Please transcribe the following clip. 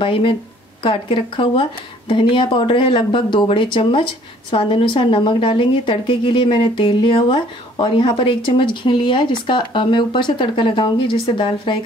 में काट के रखा हुआ। धनिया पाउडर है लगभग 2 बड़े चम्मच। स्वाद अनुसार नमक डालेंगे। तड़के के लिए मैंने तेल लिया हुआ है और यहाँ पर 1 चम्मच घी लिया है, जिसका मैं ऊपर से तड़का लगाऊंगी, जिससे दाल फ्राई।